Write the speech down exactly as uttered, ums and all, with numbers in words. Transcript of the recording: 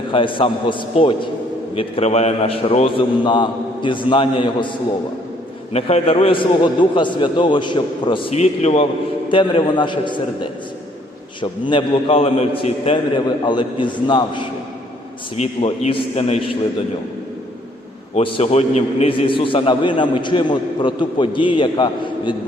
Нехай сам Господь відкриває наш розум на пізнання Його Слова. Нехай дарує свого Духа Святого, щоб просвітлював темряву наших сердець, щоб не блукали ми в цій темряві, але, пізнавши світло істини, йшли до нього. Ось сьогодні в книзі Ісуса Навина ми чуємо про ту подію, яка відбулася.